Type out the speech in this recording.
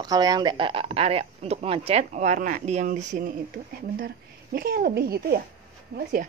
Kalau yang area untuk mengecat warna di yang di sini itu, bentar, ini kayak lebih gitu ya, enggak sih ya?